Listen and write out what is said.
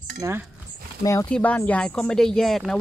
นะ แมวที่บ้านยายก็ไม่ได้แยกนะ